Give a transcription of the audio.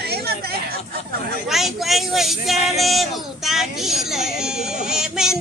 Quay quay quay cha lê bu ta chi lệ. Men.